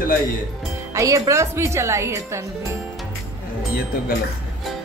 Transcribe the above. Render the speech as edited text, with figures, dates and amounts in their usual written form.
चलाई है। ये ब्रश भी चलाई है तन्वी। ये तो गलत है।